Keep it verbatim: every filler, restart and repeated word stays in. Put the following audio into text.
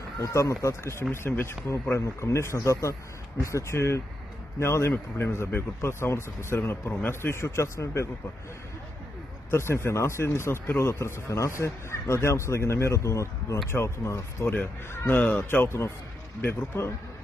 Оттам нататък ще мислим вече какво да правим, но към днешна дата мисля, че няма да имаме проблеми за Б група, само да се класираме на първо място и ще участваме в Б група. Търсим финанси, не съм спирал да търся финанси, надявам се да ги намеря до, до началото на втория, на началото на Б група.